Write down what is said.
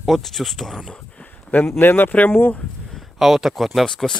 От в цю сторону. Не напряму, а отак от навскоси.